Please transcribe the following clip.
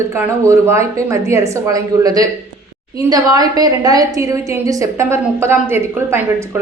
ஒரு வாய்ப்பை மத்திய அரசு வழங்கியுள்ளது. இந்த வாய்ப்பை 2025 செப்டம்பர் 30ஆம் தேதிக்குள் பயன்படுத்திக் கொள்ள.